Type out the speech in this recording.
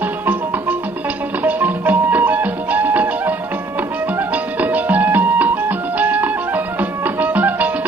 (no speech)